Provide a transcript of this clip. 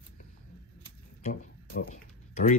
Oh, 3.